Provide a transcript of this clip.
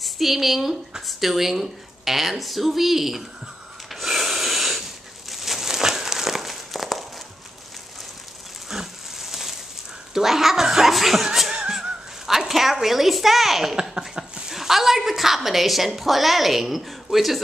Steaming, stewing, and sous vide. Do I have a preference? I can't really say. I like the combination polelling, which is